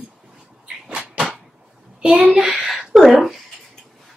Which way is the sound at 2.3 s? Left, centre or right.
Right.